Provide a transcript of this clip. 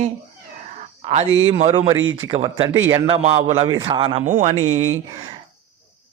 అది మరుమరీచికవత్ అంటే ఎండమావుల విధానము అని.